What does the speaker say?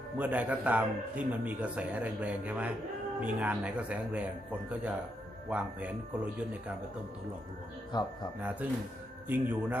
เมื่อใดก็ตามที่มันมีกระแสแรงๆใช่ไหมมีงานไหนกระแสแรงๆคนก็จะวางแผนกลยุทธ์ในการไปต้มตุ๋นหลอกลวง ครับครับ นะซึ่งจริงอยู่นะ